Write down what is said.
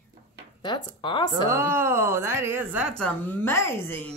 That's awesome. Oh, that's amazing.